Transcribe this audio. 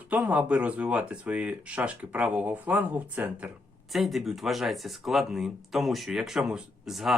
В тому, аби розвивати свої шашки правого флангу в центр. Цей дебют вважається складним, тому що якщо ми згадуємо